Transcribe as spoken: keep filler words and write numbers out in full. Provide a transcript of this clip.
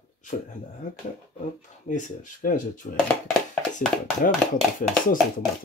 شوية هنا هكا، hop، ما يصيرش كان جات شوية هكا، c'est pas grave. نحطو فيها sauce tomate.